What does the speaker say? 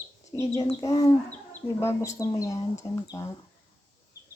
Sige, dyan ka. Di ba gusto mo yan? Dyan ka.